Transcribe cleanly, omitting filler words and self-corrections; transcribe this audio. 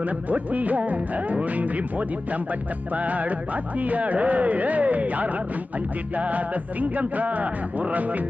போட்டியா துணிஞ்சி மோதி தம்பட்ட பாடு பாத்தியாடு. யாருக்கும் அஞ்சிடாத சிங்கம் தான் உரசி.